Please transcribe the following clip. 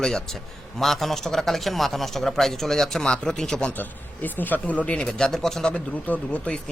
যাচ্ছে। মাথা নষ্ট করা কালেকশন, মাথা নষ্ট করা প্রাইজে চলে যাচ্ছে মাত্র 350। স্ক্রিনশটগুলো দিয়ে নেবেন, যাদের পছন্দ হবে দ্রুত দ্রুত।